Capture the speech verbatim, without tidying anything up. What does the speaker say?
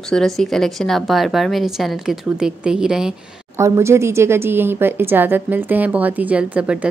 खूबसूरत सी कलेक्शन आप बार बार मेरे चैनल के थ्रू देखते ही रहें। और मुझे दीजिएगा जी यहीं पर इजाज़त, मिलते हैं बहुत ही जल्द ज़बरदस्त।